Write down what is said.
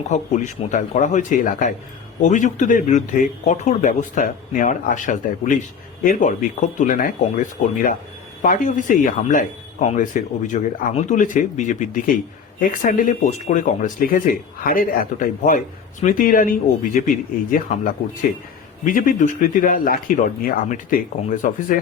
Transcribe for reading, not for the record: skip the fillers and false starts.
সংখ্যক পুলিশ মোতায়েন করা হয়েছে এলাকায়। অভিযুক্তদের বিরুদ্ধে কঠোর ব্যবস্থা নেওয়ার আশ্বাস দেয় পুলিশ। এরপর বিক্ষোভ তুলে নেয় কংগ্রেস কর্মীরা। পার্টি অফিসে এই হামলায় কংগ্রেসের অভিযোগের আঙুল তুলেছে বিজেপির দিকেই। এক্স হ্যান্ডেলে পোস্ট করে কংগ্রেস লিখেছে, হারের এতটাই ভয় স্মৃতি ইরানি ও বিজেপির এই যে হামলা করছে। বিজেপির দুষ্কৃতীরা লাঠি রড নিয়ে আমেঠিতে কংগ্রেস অফিসে।